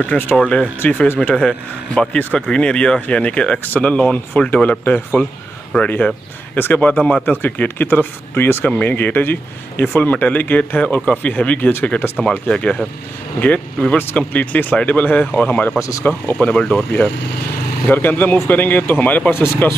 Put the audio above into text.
Metre installed है, 3 phase metre है। बाकी इसका ग्रीन एरिया यानी कि external lawn full developed है, फुल रेडी है। इसके बाद हम आते हैं इसके गेट की तरफ। तो ये इसका मेन गेट है जी। ये full metallic gate है और काफ़ी हैवी गेज का गेट इस्तेमाल किया गया है। Gate viewers completely slidable है और हमारे पास इसका ओपनेबल डोर भी है। घर के अंदर मूव करेंगे तो हमारे पास इसका